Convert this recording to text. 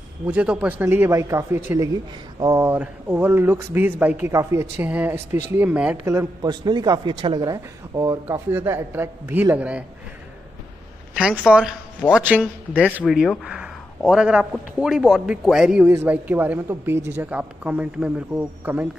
मुझे तो पर्सनली ये बाइक काफ़ी अच्छी लगी और ओवरऑल लुक्स भी इस बाइक के काफ़ी अच्छे हैं। स्पेशली ये matte colour personally काफ़ी अच्छा लग रहा है और काफ़ी ज़्यादा अट्रैक्ट भी लग रहा है। Thanks for watching this video. और अगर आपको थोड़ी बहुत भी क्वेरी हुई इस बाइक के बारे में तो बेझिझक आप कमेंट में मेरे को कमेंट।